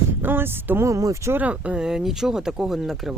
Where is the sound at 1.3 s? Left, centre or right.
Right.